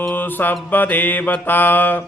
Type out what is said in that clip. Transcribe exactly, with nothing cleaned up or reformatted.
सब्बदेवता।